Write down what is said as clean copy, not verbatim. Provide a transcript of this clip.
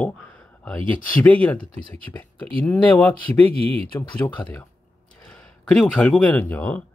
아, 이게 기백이라는 뜻도 있어요. 기백. 그러니까 인내와 기백이 좀 부족하대요. 그리고 결국에는요.